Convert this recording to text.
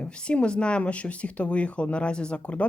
Всі ми знаємо, що всі, хто виїхав наразі за кордон,